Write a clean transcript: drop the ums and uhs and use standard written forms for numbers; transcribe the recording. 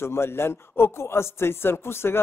Somaliland oo ku astaysan.